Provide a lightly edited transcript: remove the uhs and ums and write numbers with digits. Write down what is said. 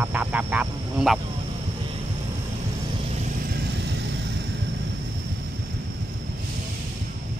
Cạp cạp cạp cạp bọc.